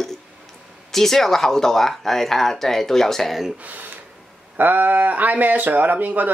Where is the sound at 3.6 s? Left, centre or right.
Right.